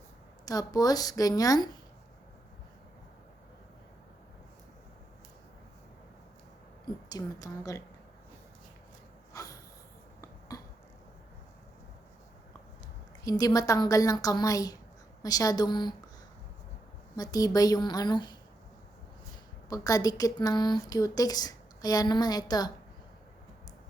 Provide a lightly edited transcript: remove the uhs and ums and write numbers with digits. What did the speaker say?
Tapos, ganyan. Hindi matanggal. Hindi matanggal ng kamay. Masyadong matibay yung ano, pagkadikit ng cutex. Kaya naman ito.